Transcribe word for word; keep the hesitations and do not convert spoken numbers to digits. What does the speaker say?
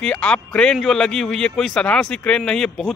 कि आप क्रेन जो लगी हुई है कोई साधारण सी क्रेन नहीं है, बहुत।